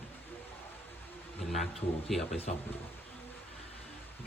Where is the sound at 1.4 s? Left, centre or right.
Centre.